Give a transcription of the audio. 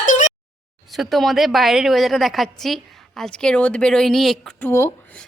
So তোমাদের বাইরের ওয়েদারটা দেখাচ্ছি। আজকে রোদ বেরোয়নি একটুও।